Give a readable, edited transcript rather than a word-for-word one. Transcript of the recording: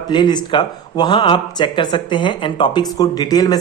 Playlist का, वहां आप चेक कर सकते हैं एंड टॉपिक्स को डिटेल में।